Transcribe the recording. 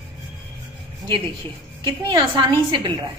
ये देखिए कितनी आसानी से बिल रहा है।